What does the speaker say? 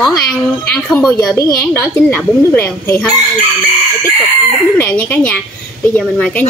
Món ăn ăn không bao giờ biết ngán đó chính là bún nước lèo. Thì hôm nay nhà mình lại tiếp tục ăn bún nước lèo nha cả nhà. Bây giờ mình mời cả nhà.